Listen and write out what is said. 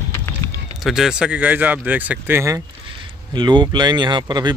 तो जैसा कि गाइज आप देख सकते हैं, लूप लाइन यहाँ पर अभी।